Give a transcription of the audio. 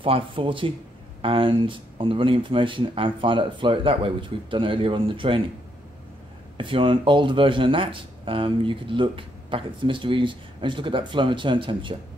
540 and on the running information and find out the flow rate that way, which we've done earlier on in the training. If you're on an older version than that, you could look back at the thermistor readings and just look at that flow and return temperature.